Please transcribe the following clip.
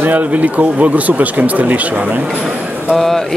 Veliko v grosupeljskem strelišču, a ne?